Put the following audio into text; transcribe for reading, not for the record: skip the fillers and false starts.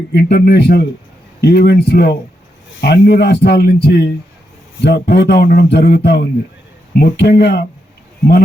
International ఈవెంట్స్లో అన్ని రాష్ట్రాల నుంచి పోతూ ఉండడం జరుగుతూ ఉంది. ముఖ్యంగా మన